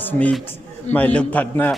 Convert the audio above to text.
Meet my love partner.